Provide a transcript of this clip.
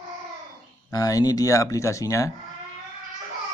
Nah, ini dia aplikasinya.